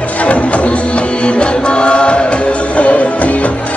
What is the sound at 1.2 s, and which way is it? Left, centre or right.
Music, left.